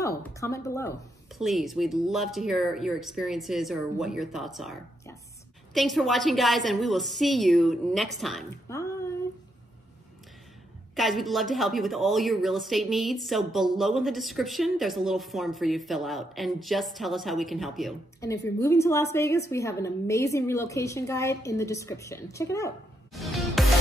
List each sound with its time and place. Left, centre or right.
0.2 s a woman's voice: centre
11.0 s a woman's voice: centre
23.1 s music: centre